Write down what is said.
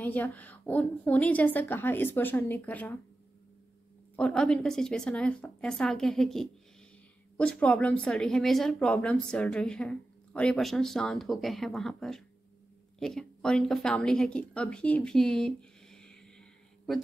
या उन्होंने जैसा कहा इस पर्सन ने करा। और अब इनका सिचुएशन ऐसा आ गया है कि कुछ प्रॉब्लम्स चल रही है, मेजर प्रॉब्लम्स चल रही है और ये पर्सन शांत हो गए हैं वहाँ पर, ठीक है। और इनका फैमिली है कि अभी भी कुछ।